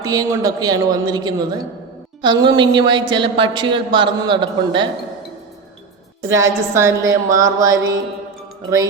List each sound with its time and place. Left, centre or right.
0.0 s a woman's voice: centre
6.2 s a woman's voice: centre